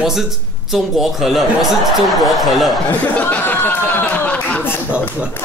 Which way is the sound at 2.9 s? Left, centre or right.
Left.